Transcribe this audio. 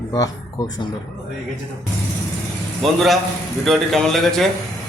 বাহ, খুব সুন্দর। বন্ধুরা, ভিডিওটি কেমন লেগেছে?